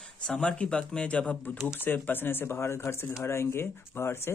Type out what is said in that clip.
Summer की वक्त में जब आप धूप से पसीने से बाहर घर से घर आएंगे बाहर से।